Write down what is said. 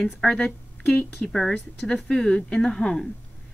Are the gatekeepers to the food in the home.